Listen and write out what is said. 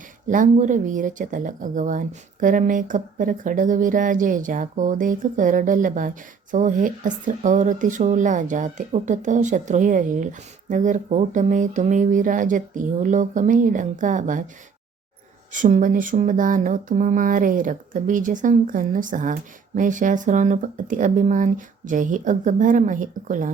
लांगुर वीर चतल अगवान. कर में खप्पर खड़ग विराजे, जाको देख कर डल बाज. सोहे अस्त्र और त्रिशूला, जाते उठत शत्रु हिला. नगर कोट में तुम्ही विराजत, तिहु लोक में डंका बाज. शुंभ निशुंभ दानव तुम मारे, रक्त बीज संखन सहारे. महिषासुर अति अभिमानी, जहि अघ भरमहि अकुलानी.